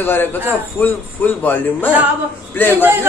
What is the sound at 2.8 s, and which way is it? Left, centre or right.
Speech, right.